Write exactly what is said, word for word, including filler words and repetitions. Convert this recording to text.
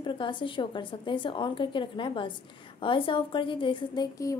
प्रकार से शो कर सकते हैं। इसे ऑन करके रखना है बस, और इसे ऑफ करके देख सकते हैं कि।